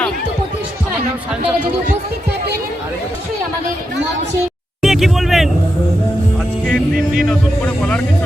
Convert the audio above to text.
নৃত্য প্রতিষ্ঠান, আপনারা যদি উপস্থিত থাকেন অবশ্যই আমাদের মঞ্চে। নিয়ে কি বলবেন? আজকের দিন নিয়ে নতুন করে বলার কিছু।